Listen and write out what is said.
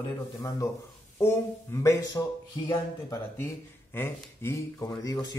Te mando un beso gigante para ti, ¿eh? Y como le digo siempre,